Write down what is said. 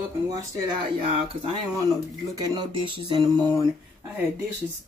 Up and wash that out, y'all, because I ain't want to look at no dishes in the morning. I had dishes.